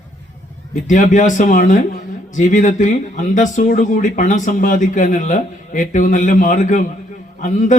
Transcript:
വിദ്യാഭ്യാസമാണ് ജീവിതത്തിൽ അന്തസ്സോടുകൂടി പണം സമ്പാദിക്കാനുള്ള ഏറ്റവും നല്ല മാർഗം.